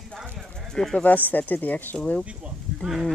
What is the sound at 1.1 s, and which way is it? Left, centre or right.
Speech, left.